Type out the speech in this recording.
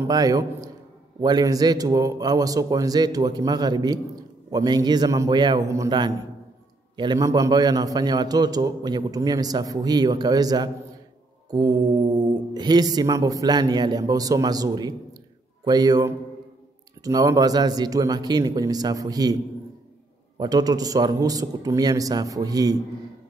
Ambayo wale wenzetu au wasokwa wenzetu wa kimagharibi wameingiza mambo yao humo ndani, yale mambo ambayo yanawafanya watoto wenye kutumia misahafu hii wakaweza kuhisi mambo fulani yale ambayo sio mazuri. Kwa hiyo tunaomba wazazi tuwe makini kwenye misahafu hii, watoto tusiwaruhusu kutumia misahafu hii.